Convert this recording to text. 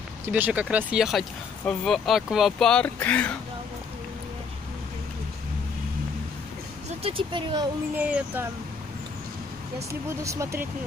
Тебе же как раз ехать в аквапарк. Да, вот у меня. Зато теперь у меня это... Если буду смотреть.